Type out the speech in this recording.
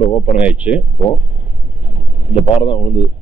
Open ஆயிடுச்சு. இப்போது இந்த பாறை தான் விழுந்தது.